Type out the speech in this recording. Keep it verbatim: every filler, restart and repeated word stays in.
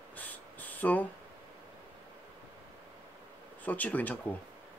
So such도 괜찮고.